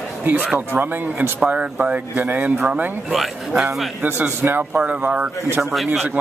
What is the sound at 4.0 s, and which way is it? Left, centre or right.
Speech, right.